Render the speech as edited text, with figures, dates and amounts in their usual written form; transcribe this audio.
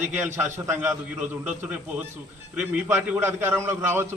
రాజకీయాలు శాశ్వతం కాదు. ఈరోజు ఉండొచ్చు, రేపు పోవచ్చు, రేపు మీ పార్టీ కూడా అధికారంలోకి రావచ్చు.